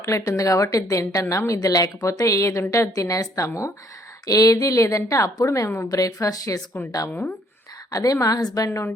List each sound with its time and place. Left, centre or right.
0.0 s a woman's voice: left
2.9 s a woman's voice: left
4.3 s a woman's voice: left
5.9 s a woman's voice: left
7.9 s a woman's voice: left